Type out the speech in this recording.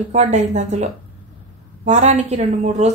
Record అయింది అందులో. వారానికి 2-3 రోజులు.